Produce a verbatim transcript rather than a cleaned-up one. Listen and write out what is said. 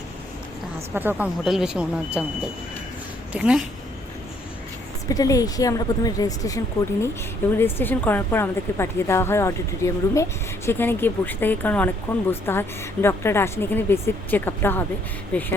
হাসপাতাল কম হোটেল বেশি মনে হচ্ছে আমাদের, ঠিক না? হসপিটালে এসে আমরা প্রথমে রেজিস্ট্রেশন করে নিই এবং রেজিস্ট্রেশন করার পর আমাদেরকে পাঠিয়ে দেওয়া হয় অডিটোরিয়াম রুমে। সেখানে গিয়ে বসে থাকি, কারণ অনেকক্ষণ বসতে হয়। ডক্টর আসেন, এখানে বেসিক চেক আপটা হবে, প্রেশার।